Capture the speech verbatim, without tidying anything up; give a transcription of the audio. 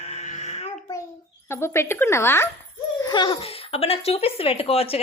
అబ్బో, పెట్టుకున్నావా? అబ్బా, నాకు చూపిస్తూ పెట్టుకోవచ్చు.